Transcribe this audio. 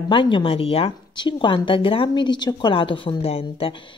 Bagnomaria 50 g di cioccolato fondente.